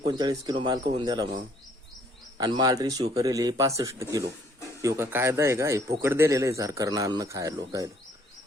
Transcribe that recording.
39 kilo माल करून द्याला मग, आणि माल रिसिव्ह करेल 65 किलो. ह्यो का कायदा आहे का? हे फुकट दिलेलं आहे सरकारनं अन्न खायला लोकायला.